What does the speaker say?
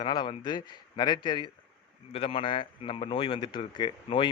அதனால் வந்து நிறைய விதமான நம்ம நோய் வந்துட்டு இருக்குது. நோய்.